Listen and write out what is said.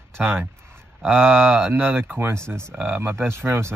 time. Another coincidence, my best friend was